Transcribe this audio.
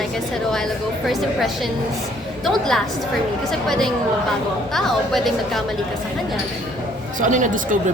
Like I said a while ago, first impressions don't last for me kasi pwedeng magbago ang tao, pwedeng nagkamali ka sa kanya. So ano yung na-discover?